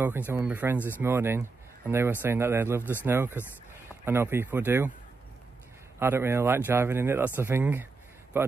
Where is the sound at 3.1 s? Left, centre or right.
Centre.